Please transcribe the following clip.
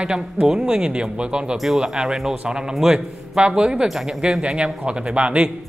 240.000 điểm với con GPU là Adreno 650. Và với cái việc trải nghiệm game thì anh em khỏi cần phải bàn đi.